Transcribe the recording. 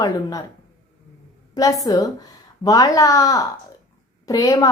వాళ్ళు ఉన్నారు. ప్లస్ వాళ్ళ ప్రేమ.